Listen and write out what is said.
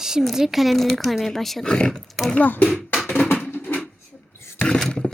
Şimdi kalemleri koymaya başladım. Allah. Çok düştü.